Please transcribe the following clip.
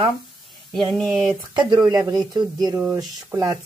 يعني تقدروا الا بغيتو ديروا الشوكولات.